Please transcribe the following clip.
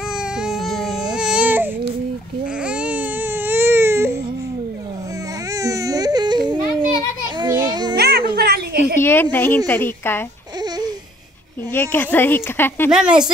ये नहीं तरीका है, ये क्या तरीका है? मैम ऐसे।